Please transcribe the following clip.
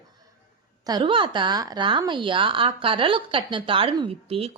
తరువాత రామయ్య ఆ కర్రలకు కట్టిన తాడును విప్పి.